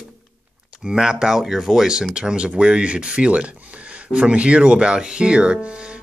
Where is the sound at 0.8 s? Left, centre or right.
Centre.